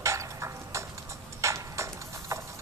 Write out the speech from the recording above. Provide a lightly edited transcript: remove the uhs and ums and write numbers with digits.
(no speech)